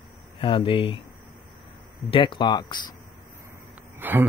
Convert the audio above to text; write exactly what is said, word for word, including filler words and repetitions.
Uh, the deck locks.